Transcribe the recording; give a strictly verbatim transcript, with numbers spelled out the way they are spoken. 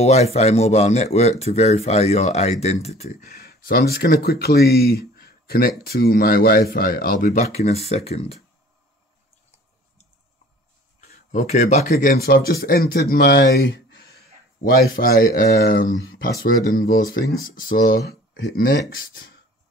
Wi-Fi mobile network to verify your identity. So I'm just gonna quickly connect to my Wi-Fi. I'll be back in a second. Okay, back again. So I've just entered my Wi-Fi um, password and those things. So hit next.